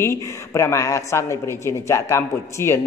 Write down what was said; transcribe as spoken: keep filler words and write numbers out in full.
ព្រះមហាក្សត្រនៃព្រះរាជាណាចក្រកម្ពុជា។